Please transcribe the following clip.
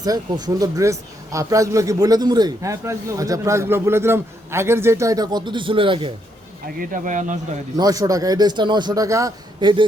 খুব সুন্দর ড্রেস। আর প্রাইসগুলো কি বলে দিব রে? হ্যাঁ, প্রাইসগুলো। আচ্ছা, প্রাইসগুলো বলে দিলাম। আগের যেটা, এটা কত দিছিল এর আগে? আগে এটা ভাইয়া 900 টাকা দিচ্ছি। 900 টাকা। এই ড্রেসটা 900 টাকা। এই।